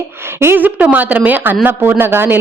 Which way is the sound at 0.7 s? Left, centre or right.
Right.